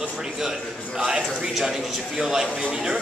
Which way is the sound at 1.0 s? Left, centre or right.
Centre.